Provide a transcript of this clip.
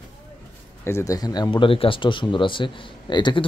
এই যে দেখেন এমব্রয়ডারি কাজটাও সুন্দর আছে। এটা কিন্তু।